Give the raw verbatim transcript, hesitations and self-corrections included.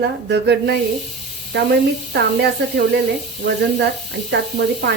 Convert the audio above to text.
दगड नाही, त्यामुळे मी तांबे असं ठेवलेले वजनदार आणि त्यातमध्ये पाणी.